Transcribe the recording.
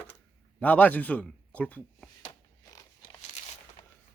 나와봐, 진순. 골프.